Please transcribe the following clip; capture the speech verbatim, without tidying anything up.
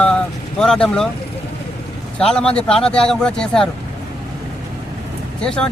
పోరాటంలో చాలామంది ప్రాణత్యాగం కూడా చేశారు. చేసిన.